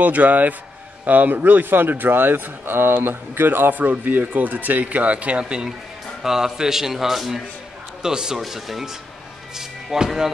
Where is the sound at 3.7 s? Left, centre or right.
Right.